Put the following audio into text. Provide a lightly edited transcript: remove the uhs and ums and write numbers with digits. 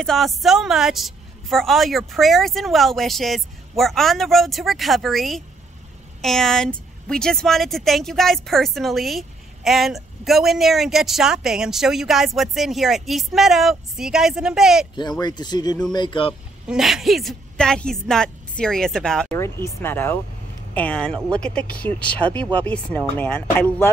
All so much for all your prayers and well wishes. We're on the road to recovery, and we just wanted to thank you guys personally and go in there and get shopping and show you guys what's in here at East Meadow. See you guys in a bit. Can't wait to see the new makeup. No, he's not serious about. Here in East Meadow, and look at the cute chubby wubby snowman. I love